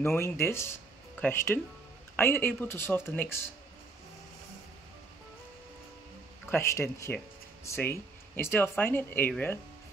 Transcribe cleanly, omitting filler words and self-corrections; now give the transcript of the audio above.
Knowing this question, are you able to solve the next question here? Say, instead of finite area,